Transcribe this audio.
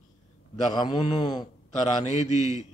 د غمونو ترانې دي.